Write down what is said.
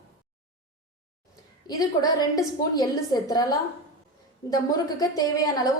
இது கூட 2 ஸ்பூன் எள்ளு சேர்த்துடலாம். இந்த முறுக்குக்கு தேவையான அளவு.